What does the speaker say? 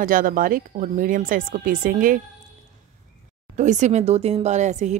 ज़्यादा बारीक और मीडियम साइज़ को पीसेंगे। तो इसे मैं 2-3 बार ऐसे ही।